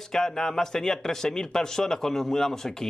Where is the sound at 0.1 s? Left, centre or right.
Centre.